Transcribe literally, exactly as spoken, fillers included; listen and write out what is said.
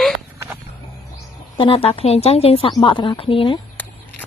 តើអ្នកទាំងគ្នាអញ្ចឹងយើងសាកបកទាំងអស់គ្នាណា។